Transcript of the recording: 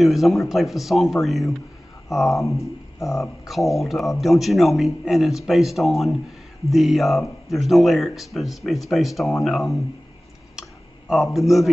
Do is I'm going to play a song for you called Don't You Know Me, and it's based on the, there's no lyrics, but it's based on the movie.